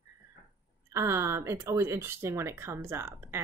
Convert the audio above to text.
It's always interesting when it comes up.